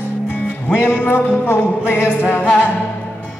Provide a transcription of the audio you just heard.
Went looking for a place to hide.